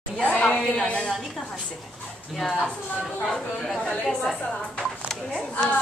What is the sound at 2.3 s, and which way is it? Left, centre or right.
A woman's voice, centre.